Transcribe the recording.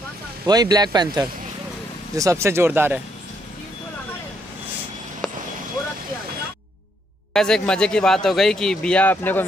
वही black panther जो सबसे ज़ोरदार है। ऐसे एक मज़े की बात हो गई कि भैया अपने को।